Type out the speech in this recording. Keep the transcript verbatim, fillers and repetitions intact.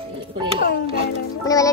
ମୁଇଁ।